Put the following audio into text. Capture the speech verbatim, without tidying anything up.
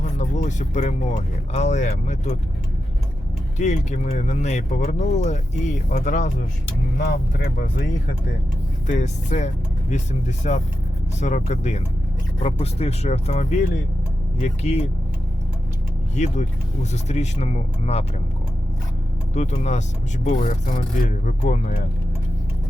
На вулицю Перемоги. Але ми тут тільки ми на неї повернули, і одразу ж нам треба заїхати в Т С Ц вісімдесят сорок один, пропустивши автомобілі, які їдуть у зустрічному напрямку. Тут у нас учбовий автомобіль виконує.